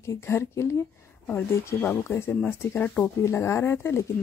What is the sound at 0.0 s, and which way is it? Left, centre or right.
Speech, left.